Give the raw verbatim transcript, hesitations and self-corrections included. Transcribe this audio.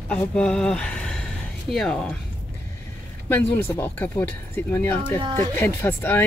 Aber ja, mein Sohn ist aber auch kaputt. Sieht man ja, der, der pennt fast ein.